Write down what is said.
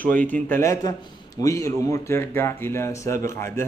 شويتين ثلاثة، والأمور ترجع إلى سابق عهدها.